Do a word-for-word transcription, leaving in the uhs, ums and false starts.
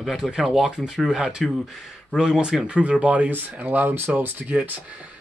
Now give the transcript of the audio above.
I've got to kind of walk them through how to really once again improve their bodies and allow themselves to get